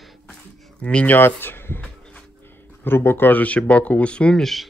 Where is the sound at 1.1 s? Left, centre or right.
Left.